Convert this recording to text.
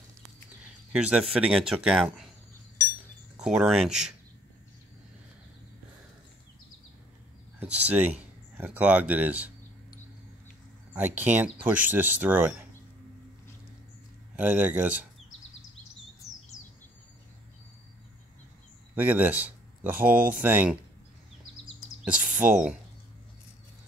Here's that fitting I took out. Quarter inch. Let's see how clogged it is. I can't push this through it. Oh, there it goes. Look at this. The whole thing is full.